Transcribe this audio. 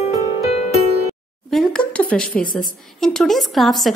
Welcome to Fresh Faces. In today's craft section,